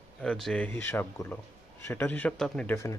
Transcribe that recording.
যে হিসাবগুলো, সেটার হিসাব তো আপনি ডেফিনেটলি।